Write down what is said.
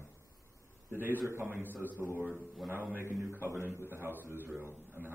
The days are coming, says the Lord, when I will make a new covenant with the house of Israel and the